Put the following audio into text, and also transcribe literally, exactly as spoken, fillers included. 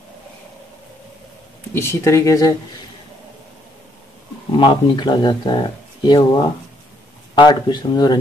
इसी तरीके से माप निकला जाता है। ये हुआ आठ फीट समझो।